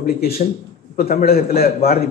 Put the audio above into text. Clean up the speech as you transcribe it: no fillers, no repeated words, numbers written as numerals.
Publication இப்போ தமிழகத்தில் பாரதி.